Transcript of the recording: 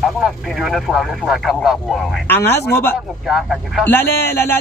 Akunasipiliyoni esingaqhamuka kuwe wena. Angazi ngoba lalela.